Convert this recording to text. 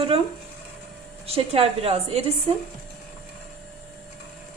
Şeker biraz erisin.